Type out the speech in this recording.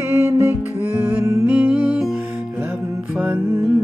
ในคืนนี้หลับฝัน